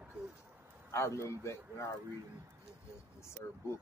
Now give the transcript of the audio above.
Because I remember back when I was reading in certain books.